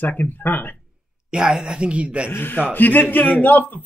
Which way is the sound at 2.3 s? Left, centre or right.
Left.